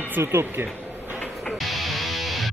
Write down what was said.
Топки.